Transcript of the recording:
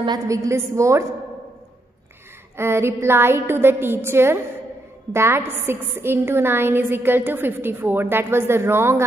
Wigglesworth replied to the teacher that 6 into 9 is equal to 54. That was the wrong